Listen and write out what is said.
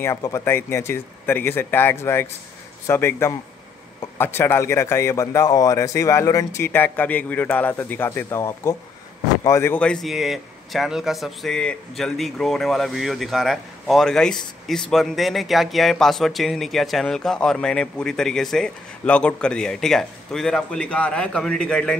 आपको पता है इतनी अच्छी तरीके से टैग्स वैग्स सब एकदम अच्छा डाल के रखा है ये बंदा। और ऐसे ही वैलोरेंट ची टैग का भी एक वीडियो डाला था, दिखा देता हूँ आपको। और देखो गाइस ये चैनल का सबसे जल्दी ग्रो होने वाला वीडियो दिखा रहा है। और गाइस इस बंदे ने क्या किया है, पासवर्ड चेंज नहीं किया चैनल का, और मैंने पूरी तरीके से लॉग आउट कर दिया है, ठीक है। तो इधर आपको लिखा आ रहा है कम्युनिटी गाइडलाइन।